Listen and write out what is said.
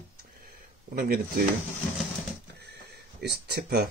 What I'm going to do is tip a